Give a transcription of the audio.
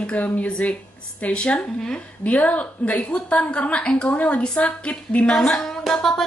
Ke music station, dia nggak ikutan karena ankle-nya lagi sakit, di mana Nggak apa-apa.